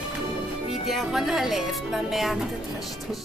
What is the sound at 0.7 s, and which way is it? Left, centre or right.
Speech, centre.